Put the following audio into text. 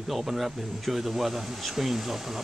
You can open it up and enjoy the weather. The screens open up.